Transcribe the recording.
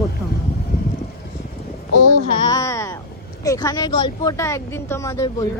ও হ্যাঁ, এখানের গল্পটা একদিন তোমাদের বলবো।